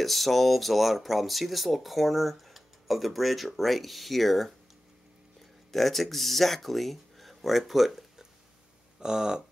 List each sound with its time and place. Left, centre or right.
0.0 s speech: centre
5.7 s speech: centre